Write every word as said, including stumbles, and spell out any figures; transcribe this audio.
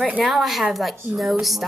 Right now I have like no stock.